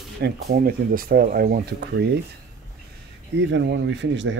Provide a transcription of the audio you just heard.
and comb it in the style I want to create. Even when we finish the hair.